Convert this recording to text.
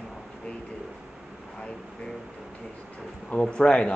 Afraid I failed the test. I'm afraid.